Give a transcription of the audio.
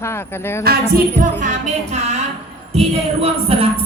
ผ้ากันแล้วนะ อาชีพพ่อค้าแม่ค้าที่ได้ร่วมสละ